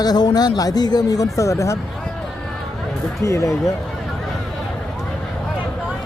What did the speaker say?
กระทงนะหลายที่ก็มีคอนเสิร์ตนะครับ โอ้ทุกที่เลยเยอะ